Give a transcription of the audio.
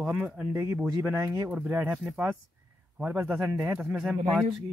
हम अंडे की भुर्जी बनाएंगे और ब्रेड है अपने पास। हमारे पास 10 अंडे हैं, 10 में से हम 5